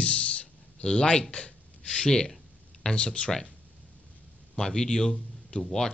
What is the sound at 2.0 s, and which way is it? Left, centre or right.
A man's voice, left.